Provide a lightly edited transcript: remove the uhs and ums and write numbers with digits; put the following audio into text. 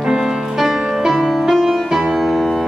(no speech)